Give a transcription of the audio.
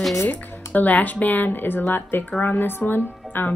The lash band is a lot thicker on this one.